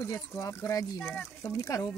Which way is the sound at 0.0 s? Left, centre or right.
Left.